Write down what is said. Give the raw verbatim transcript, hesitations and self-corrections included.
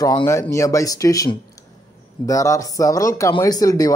Stronger nearby station. There are several commercial.